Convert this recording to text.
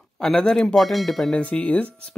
Another important dependency is